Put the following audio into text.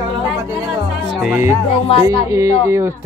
Sí. Y usted.